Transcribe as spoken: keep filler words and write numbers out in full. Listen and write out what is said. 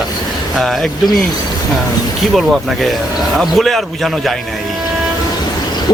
আহ, একদমই আহ, কি বলবো আপনাকে, আহ, বলে আর বোঝানো যায় না এই।